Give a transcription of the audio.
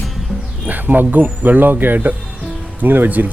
മഗ്ഗും വെള്ളമൊക്കെ ആയിട്ട് ഇങ്ങനെ വെച്ചിരിക്കും.